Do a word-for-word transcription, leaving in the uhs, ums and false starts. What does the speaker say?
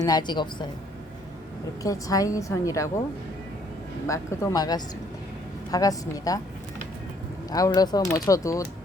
아직 없어요. 이렇게 자이선이라고 마크도 막았습니다. 박았습니다. 아울러서 뭐 저도.